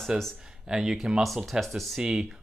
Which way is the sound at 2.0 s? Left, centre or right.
Centre.